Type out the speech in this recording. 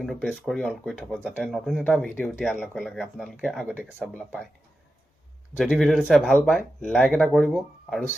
Press কৰি all কৰি থ'ব, যাতে নতুন এটা ভিডিঅ' দিয়াৰ লগে লগে আপোনালোকে আগতীয়াকৈ চাবলৈ পায়। যদি ভিডিঅ'টো চাই ভাল পায়, লাইক এটা কৰিব আৰু।